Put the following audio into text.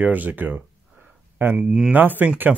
Years ago, and nothing can